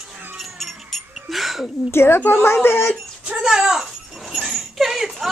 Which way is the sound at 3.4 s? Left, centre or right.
Centre.